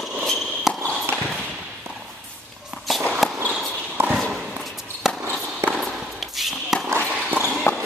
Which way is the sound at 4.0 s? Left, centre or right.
Right.